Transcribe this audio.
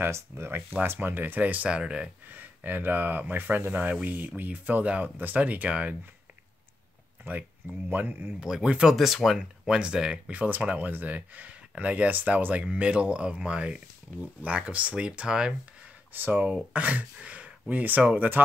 Test like last Monday. Today's Saturday, and my friend and I, we filled out the study guide. Like we filled this one Wednesday. We filled this one out Wednesday, and I guess that was like middle of my lack of sleep time. So the